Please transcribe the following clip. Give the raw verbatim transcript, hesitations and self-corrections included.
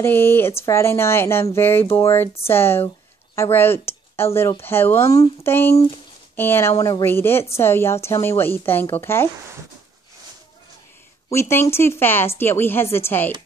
It's Friday night and I'm very bored, so I wrote a little poem thing and I want to read it, so y'all tell me what you think, okay? We think too fast, yet we hesitate.